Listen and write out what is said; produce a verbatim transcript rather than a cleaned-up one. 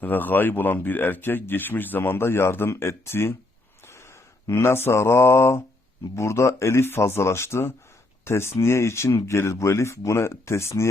Ve gayb olan bir erkek geçmiş zamanda yardım etti. Nasara, burada elif fazlalaştı. Tesniye için gelir bu elif. Buna tesniye.